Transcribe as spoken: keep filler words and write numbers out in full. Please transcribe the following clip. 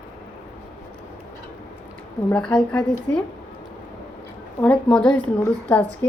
তোমরা খাই খাইতেছি। অনেক মজা হয়েছে নুডলসটা আজকে।